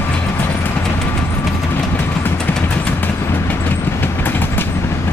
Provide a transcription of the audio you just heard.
(no speech)